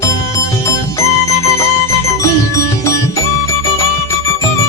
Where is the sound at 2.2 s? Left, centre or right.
Left.